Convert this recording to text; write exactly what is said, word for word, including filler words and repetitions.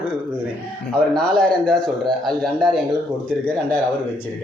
அவர் நாலாயிரம் தான் சொல்கிறார். அது ரெண்டாயிரம் எங்களுக்கு கொடுத்துருக்கு, ரெண்டாயிரம் அவர் வச்சிருக்காரு.